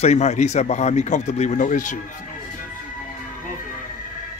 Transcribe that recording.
Same height. He sat behind me comfortably with no issues.